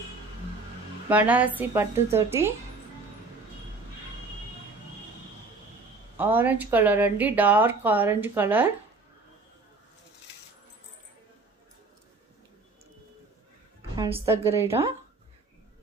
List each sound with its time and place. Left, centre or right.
1.0 s a woman's voice: centre
6.1 s speech: centre
13.9 s a woman's voice: centre